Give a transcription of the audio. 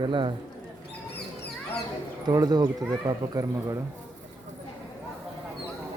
ಎಲ್ಲ ತೊಳೆದು ಹೋಗ್ತದೆ ಪಾಪಕರ್ಮಗಳು.